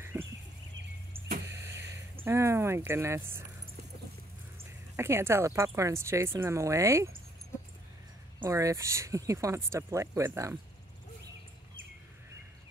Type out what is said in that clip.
Oh my goodness. I can't tell if Popcorn's chasing them away or if she wants to play with them.